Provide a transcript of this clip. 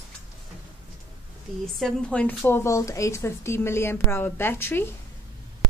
The 7.4 volt 850 milliamp hour battery.